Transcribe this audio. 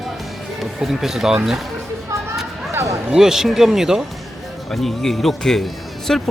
Boarding pass 나왔네. 뭐야, 신기합니다. 아니, 이게 이렇게 셀프.